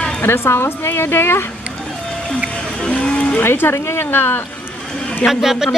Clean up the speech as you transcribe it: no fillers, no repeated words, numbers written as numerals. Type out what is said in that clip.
Ada sausnya ya deh ya. Ayo carinya yang nggak, yang belum